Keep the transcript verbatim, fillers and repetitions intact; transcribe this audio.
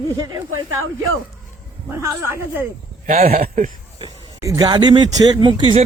ઉપર તો આવજો, મને સારું લાગે છે. ગાડી મેં છેક મૂકી છે.